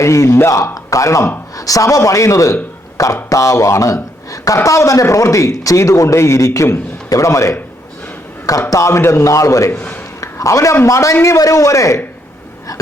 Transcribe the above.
കഴിയില്ല. കാരണം സഭ പണിയുന്നത് കർത്താവാണ്. കർത്താവ് തന്റെ പ്രവൃത്തി ചെയ്തുകൊണ്ടേയിരിക്കും. എവിടം വരെ? കർത്താവിന്റെ നാൾ വരെ, അവന്റെ മടങ്ങി വരവ് വരെ.